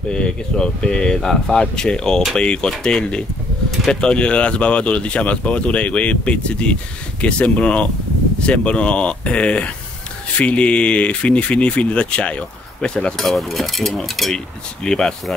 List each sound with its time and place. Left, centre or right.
0.1 s speech: centre
13.2 s speech: centre
14.3 s speech: centre